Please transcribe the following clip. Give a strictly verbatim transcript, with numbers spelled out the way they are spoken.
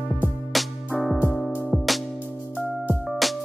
(no speech)